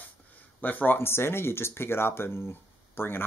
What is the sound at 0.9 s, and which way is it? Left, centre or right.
Speech, left.